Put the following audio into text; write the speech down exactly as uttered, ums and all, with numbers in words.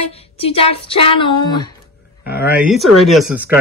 To Dad's channel. All right, he's already a subscriber.